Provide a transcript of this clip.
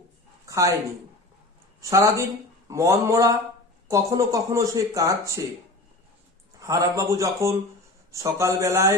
খায়নি। সারাদিন মন মরা, কখনো কখনো সে কাঁদছে। হারানবাবু যখন সকালবেলায়